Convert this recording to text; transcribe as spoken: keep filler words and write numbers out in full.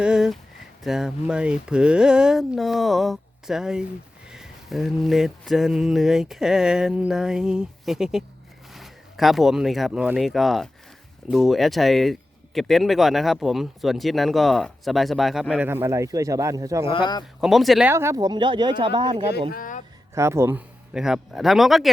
จะไม่เผลอนอกใจ เหน็ดจะเหนื่อยแค่ไหน ครับผมนี่ครับวันนี้ก็ ดูแอดชัยเก็บเต็นท์ไปก่อนนะครับผมส่วนชิดนั้นก็สบายๆครับไม่ได้ทำอะไรช่วยชาวบ้านชาวช่องนะครับของผมเสร็จแล้วครับ ผมเยาะเย้ยชาวบ้านครับผม ครับผมนะครับทางน้องก็เก็บ